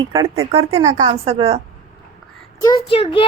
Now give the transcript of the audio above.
करते करते ना काम सगळं.